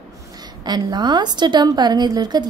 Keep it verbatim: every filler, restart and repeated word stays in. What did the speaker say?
And last term பாருங்கள், இதில் இருக்கிறது.